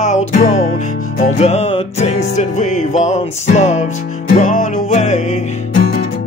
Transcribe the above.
Outgrown all the things that we once loved. Run away.